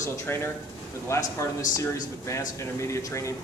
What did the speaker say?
Personal trainer for the last part of this series of advanced intermediate training.